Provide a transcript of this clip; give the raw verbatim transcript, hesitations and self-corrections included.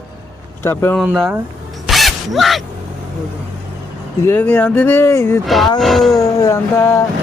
Step ఏమైనా ఉందా? ఇది ఎంత? ఇది ఇది తాగు ఎంత?